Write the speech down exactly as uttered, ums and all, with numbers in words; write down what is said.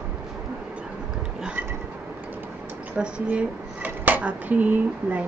धागा कट गया। बस ये आखिरी लाइन।